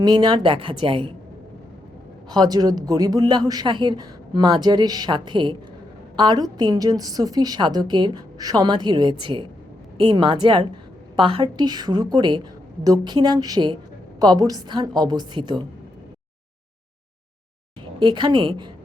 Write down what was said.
মিনার দেখা যায়। হজরত গরিবুল্লাহ শাহের মাজারের সাথে আরও তিনজন সুফি সাধকের সমাধি রয়েছে। এই মাজার পাহাড়টি শুরু করে দক্ষিণাংশে কবরস্থান অবস্থিত। এখানে।